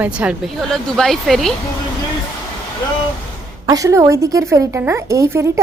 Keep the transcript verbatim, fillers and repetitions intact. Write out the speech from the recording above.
ছাড়বে। এই হলো দুবাই ফেরি। আসলে ওই দিকের ফেরিটা না, এই ফেরিটা।